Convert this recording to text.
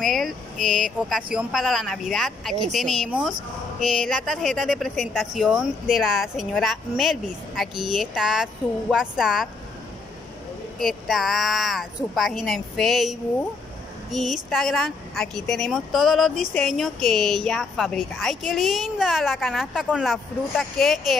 Ocasión para la Navidad. Aquí tenemos la tarjeta de presentación de la señora Melvis. Aquí está su WhatsApp, está su página en Facebook, Instagram. Aquí tenemos todos los diseños que ella fabrica. ¡Ay, qué linda la canasta con la fruta! ¡Qué